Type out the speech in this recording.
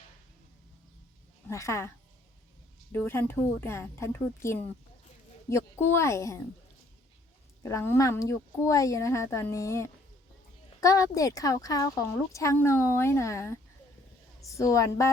นะคะ ดูท่านทูตค่ะท่านทูตกิน หยวกกล้วยค่ะ กำลังหม่ำหยวกกล้วยอยู่นะคะ ตอนนี้ ก็อัปเดตข่าวๆของลูกช้างน้อยนะ ส่วนบา